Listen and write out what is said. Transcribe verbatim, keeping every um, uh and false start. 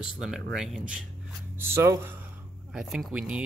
Limit range. So I think we need